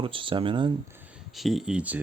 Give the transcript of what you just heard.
치자면은 he is.